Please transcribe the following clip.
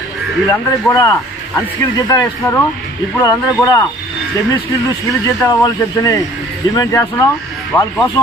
వీళ్ళందరికీ కూడా అన్స్కిల్ జీతాలు ఇస్తున్నారు. ఇప్పుడు వాళ్ళందరికీ కూడా semi skilled, skill జీతాలు అవ్వాలని చెప్పి డిమాండ్ చేస్తున్నాం. వాళ్ళ కోసం.